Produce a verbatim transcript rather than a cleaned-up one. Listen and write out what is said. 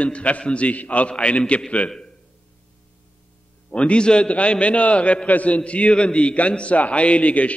Treffen sich auf einem Gipfel. Und diese drei Männer repräsentieren die ganze heilige